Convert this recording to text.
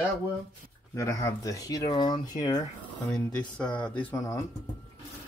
That well. Gonna have the heater on here. I mean this one on.